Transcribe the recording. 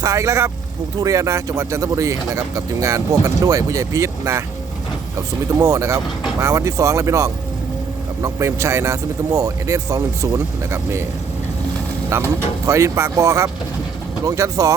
ถ่ายอีกแล้วครับปลูกทุเรียนนะจังหวัดจันทบุรีนะครับกับทีมงานพวกกันด้วยผู้ใหญ่พีทนะ กับสุมิโตโมนะครับมาวันที่ 2 แล้วพี่น้อง กับน้องเปรมชัยนะสุมิโตโมเอเดส210นะครับนี่ ดำถอยดินปากบอครับ ลงชั้น